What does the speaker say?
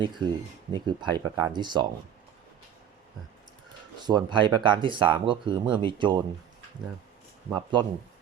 นี่คือภัยประการที่2ส่วนภัยประการที่3ก็คือเมื่อมีโจรนะมาปล้น